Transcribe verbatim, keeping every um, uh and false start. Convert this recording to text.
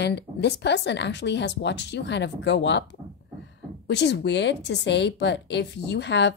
And this person actually has watched you kind of grow up, which is weird to say, but if you have